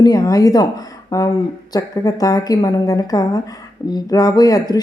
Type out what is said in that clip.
ఆయుధం చక్కగా తాకి మనం గనక రాబోయే అదృష్టం.